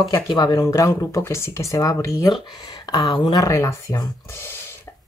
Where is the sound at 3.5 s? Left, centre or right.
Left.